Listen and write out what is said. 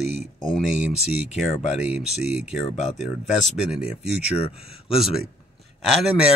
Own AMC, care about AMC, and care about their investment and their future. Listen to me. Adam.